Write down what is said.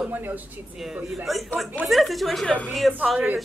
Someone else cheating for you. Like, was it a situation of he apologized?